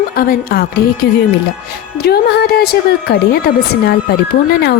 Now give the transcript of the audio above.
അവൻ ആഗ്രഹിക്കുകയുമില്ല. ധ്രുവ മഹാരാജാവ് കഠിന തപസ്സിനാൽ പരിപൂർണനാവുകയും.